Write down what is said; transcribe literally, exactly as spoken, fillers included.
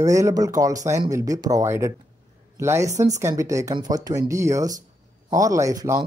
Available call sign will be provided. License can be taken for twenty years or lifelong.